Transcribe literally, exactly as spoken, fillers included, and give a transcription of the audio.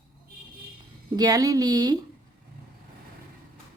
Galilei.